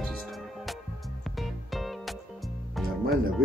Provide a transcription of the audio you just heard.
Нормально.